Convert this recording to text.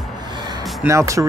Now to